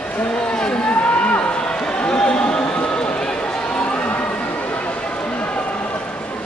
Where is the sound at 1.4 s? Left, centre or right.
Left.